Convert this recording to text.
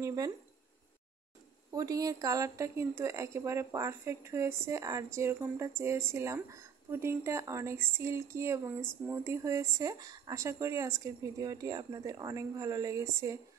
নেবেন। পুডিংয়ের কালারটা কিন্তু একেবারে পারফেক্ট হয়েছে, আর যেরকমটা চেয়েছিলাম পুডিংটা অনেক সিল্কি এবং স্মুদি হয়েছে। আশা করি আজকের ভিডিওটি আপনাদের অনেক ভালো লেগেছে।